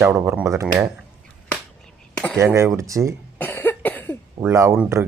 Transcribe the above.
சாப்பிட போகிறோம் பார்த்துடுங்க. தேங்காயை உரித்து உள்ள அவுன்.